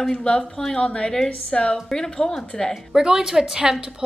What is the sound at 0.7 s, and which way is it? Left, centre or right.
A woman's voice, left.